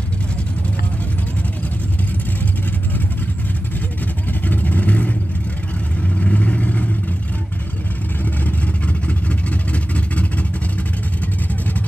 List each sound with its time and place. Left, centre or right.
4.3 s vehicle: left
8.5 s vehicle: left